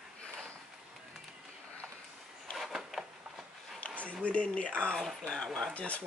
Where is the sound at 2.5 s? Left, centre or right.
Centre.